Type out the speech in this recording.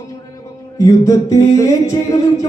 യുദ്ധത്തെ ചെയ്തു.